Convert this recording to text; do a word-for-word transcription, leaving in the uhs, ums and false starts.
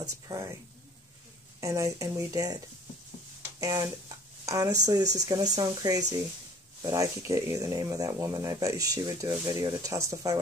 Let's pray. And I and we did. And honestly, this is gonna sound crazy, but I could get you the name of that woman. I bet you she would do a video to testify.